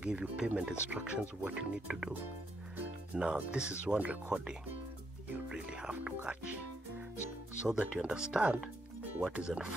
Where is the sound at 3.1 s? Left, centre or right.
Right.